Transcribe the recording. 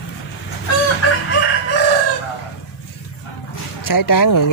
Sái tráng rồi.